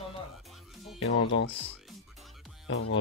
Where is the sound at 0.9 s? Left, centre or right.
Left.